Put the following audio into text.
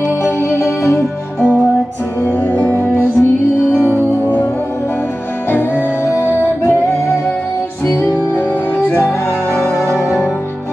What tears you up and breaks you down.